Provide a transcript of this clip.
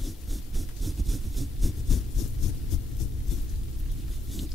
(no speech)